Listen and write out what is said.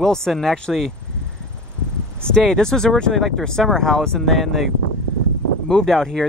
Wilson actually stayed. This was originally like their summer house, and then they moved out here.